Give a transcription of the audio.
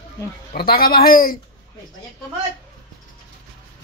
Partaka, bahay! May bayad ka, mat.